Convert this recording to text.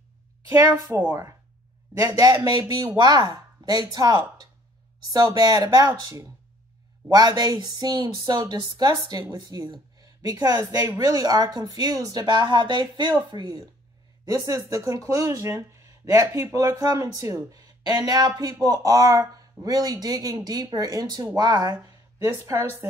care for. That may be why they talked so bad about you, why they seem so disgusted with you, because they really are confused about how they feel for you. This is the conclusion that people are coming to. And now people are really digging deeper into why this person